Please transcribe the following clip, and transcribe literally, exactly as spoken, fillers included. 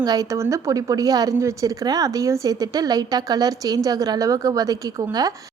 வெங்காயத்தை வந்து பொடி பொடியாக அரிஞ்சு வச்சுருக்கிறேன், அதையும் சேர்த்துட்டு லைட்டாக கலர் சேஞ்ச் ஆகுற அளவுக்கு வதக்கிக்கோங்க.